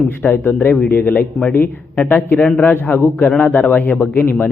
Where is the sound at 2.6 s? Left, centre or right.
Left.